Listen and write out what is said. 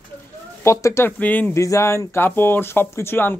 প্রত্যেকটার print, design, কাপড় সবকিছু।